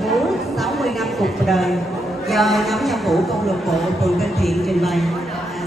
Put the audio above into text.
Múa 60 năm cuộc đời do nhóm nhạc vũ câu lạc bộ phường Kênh Thiện trình bày.